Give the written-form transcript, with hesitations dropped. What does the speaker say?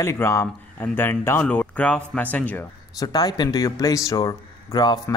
Telegram and then download Graph Messenger. So type into your Play Store Graph.